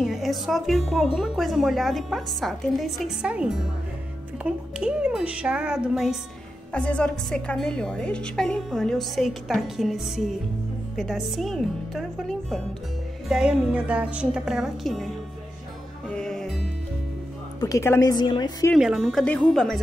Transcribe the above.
É só vir com alguma coisa molhada e passar, a tendência é ir saindo. Ficou um pouquinho manchado, mas às vezes a hora que secar melhor. Aí a gente vai limpando. Eu sei que tá aqui nesse pedacinho, então eu vou limpando. A ideia minha da tinta pra ela aqui, né? Porque aquela mesinha não é firme, ela nunca derruba, mas